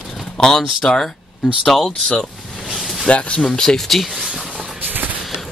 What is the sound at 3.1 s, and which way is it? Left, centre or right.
Speech, left.